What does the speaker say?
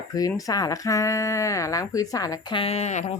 พื้นสะอาดแล้วค่ะ ล้างพื้นสะอาดแล้วค่ะทั้ง